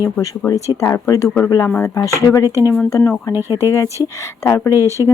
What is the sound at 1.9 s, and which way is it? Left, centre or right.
Speech, left.